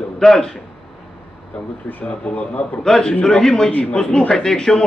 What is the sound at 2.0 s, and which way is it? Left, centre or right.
Speech, left.